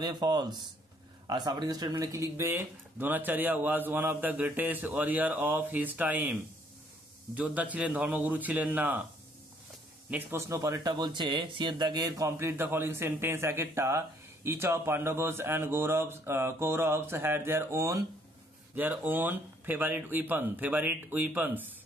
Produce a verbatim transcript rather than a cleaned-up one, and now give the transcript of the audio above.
False. আর supporting স্টেটমেন্টে কি লিখবে? Dronacharya was one of the greatest warrior of his time. যোদ্ধা ছিলেন, ধর্মগুরু ছিলেন না। নেক্সট প্রশ্ন পরেরটা বলছে, সি এর দাগের complete the following sentence. একেরটা, each of Pandavas and Kauravas Kauravas had their own their own favourite weapon favourite weapons.